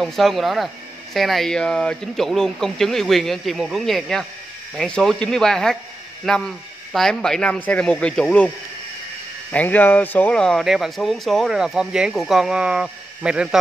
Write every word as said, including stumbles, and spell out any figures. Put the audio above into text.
Dòng sơn của nó nè. Xe này uh, chính chủ luôn, công chứng ủy quyền cho anh chị một nút nhạc nha. Bản số chín mươi ba H năm tám bảy năm, xe này một đời chủ luôn. Bản uh, số là đeo bản số bốn số, đây là form dáng của con uh, Mercedes.